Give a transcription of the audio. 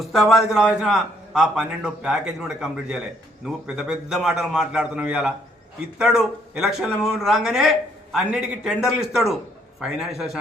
ముస్తాబాద్కి రావాల్సిన ఆ 12 ప్యాకేజీని కూడా కంప్లీట్ చేయాలి. నువ్వు పెద్ద పెద్ద మాటలు మాట్లాడుతున్నావు. ఇవాళ ఇస్తాడు, ఎలక్షన్ల రాగానే అన్నిటికీ టెండర్లు ఇస్తాడు. ఫైనాన్షియల్.